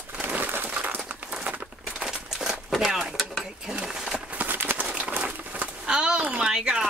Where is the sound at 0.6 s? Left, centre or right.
Right.